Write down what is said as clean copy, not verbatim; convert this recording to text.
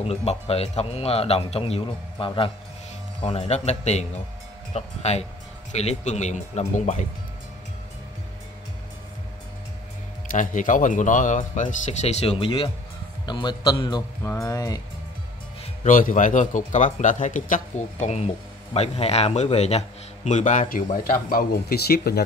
Cũng được bọc hệ thống đồng chống nhiễu luôn, bao răng. Con này rất đắt tiền luôn, rất hay. Philips vương miện 1547. Đây, thì cấu hình của nó phải sexy sườn bên dưới không? Nó mới tinh luôn. Đấy. Rồi thì vậy thôi, các bác cũng đã thấy cái chất của con 172A mới về nha. 13.700.000 bao gồm phí ship rồi nha.